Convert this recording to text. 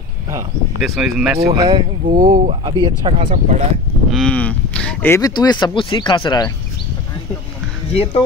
हाँ। This one is massive. वो है, वो अभी अच्छा खासा बड़ा है। ये भी तू ये सब कुछ सीख कहाँ से रहा है? ये तो।